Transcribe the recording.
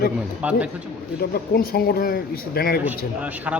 বাদ বাকি হচ্ছে। এটা আপনারা কোন সংগঠনের ব্যানারে করছেন? সারা।